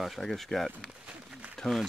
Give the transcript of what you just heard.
Gosh, I just got tons.